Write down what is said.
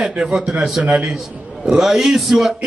De votre nationalisme. Rais wa.